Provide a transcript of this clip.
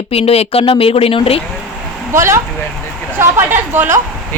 చెప్పిండు. ఎక్కడనో మీరు కూడా వినుండ్రి. బోలో, షాప్ అడ్రస్ బోలో.